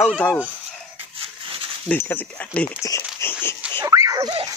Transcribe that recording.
ଥାଉ ଥାଉ। ଢିଙ୍କା ଚିକା ଢିଙ୍କା ଚିକା।